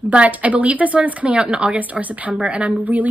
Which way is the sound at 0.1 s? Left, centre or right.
Right.